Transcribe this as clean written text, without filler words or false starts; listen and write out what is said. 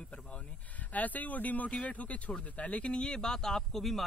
प्रभाव नहीं, ऐसे ही वो डिमोटिवेट होकर छोड़ देता है। लेकिन ये बात आपको भी।